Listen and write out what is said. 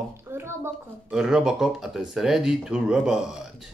Robocop. Robocop, a to jest Ready to Robot.